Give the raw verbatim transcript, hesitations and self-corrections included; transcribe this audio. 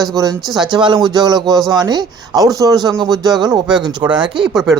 గురించి సచివాలయం ఉద్యోగుల కోసం అని అవుట్ సోర్సింగ్ ఉద్యోగులు ఉపయోగించుకోవడానికి ఇప్పుడు పెడుతున్నారు.